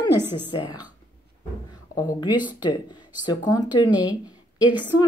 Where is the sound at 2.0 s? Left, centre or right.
Centre.